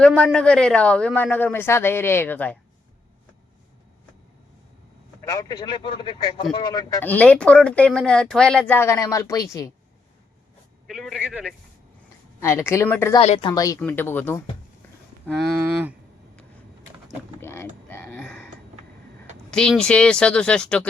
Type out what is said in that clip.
विमाननगर आहे राव, विमाननगर म्हणजे साधा एरिया आहे का काय? आउटस्टेशन लय परवडते काय मला बघावं लागेल काय? लय परवडतंय म्हण, ठेवायला जागा नाही मला पैसे. किलोमीटर किती झाले? आयला किलोमीटर झाले, थांबा एक मिनिट बघतो. 367.